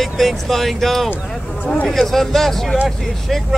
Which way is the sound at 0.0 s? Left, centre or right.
Centre.